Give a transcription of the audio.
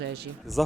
Пожежі. За